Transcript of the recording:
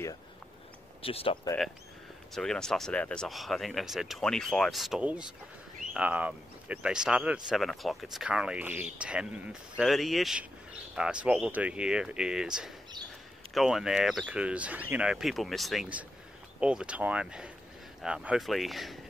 Here, just up there. So we're going to suss it out. There's I think they said 25 stalls. They started at 7 o'clock. It's currently 10:30-ish. So what we'll do here is go in there because, you know, people miss things all the time. Hopefully